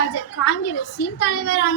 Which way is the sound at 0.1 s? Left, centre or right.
Left.